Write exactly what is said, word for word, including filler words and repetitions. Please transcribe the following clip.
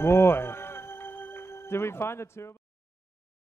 Boy. Did we find the two of